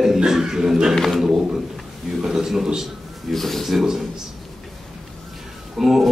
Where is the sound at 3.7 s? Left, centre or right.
Centre.